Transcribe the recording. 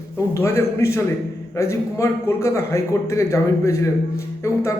এবং 2019 সালে রাজীব কুমার কলকাতা হাইকোর্ট থেকে জামিন পেয়েছিলেন এবং তার।